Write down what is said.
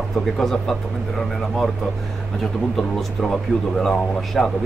Che cosa ha fatto mentre non era morto, a un certo punto non lo si trova più dove l'avevamo lasciato.